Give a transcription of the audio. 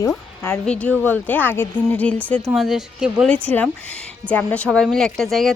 আর video বলতে আগের দিন রিলসে তোমাদেরকে বলেছিলাম যে আমরা সবাই মিলে একটা জায়গায়।